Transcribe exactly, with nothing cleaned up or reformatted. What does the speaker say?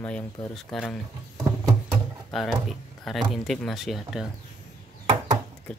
Yang baru sekarang nih. Karet, karet intip masih ada.